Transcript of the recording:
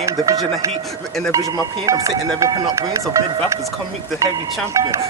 The vision I hate, written the vision my pain. I'm sitting there ripping up brains of dead rappers. Come meet the heavy champion.